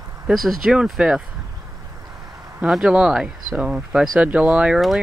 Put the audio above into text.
This is June 5th, not July. So if I said July earlier,